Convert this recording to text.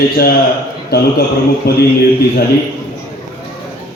च्या तालुका प्रमुखपदी नियुक्ती झाली.